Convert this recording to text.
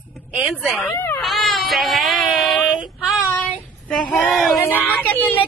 And Zay. Hi. Say hey. Hi. Say hey. And then look at the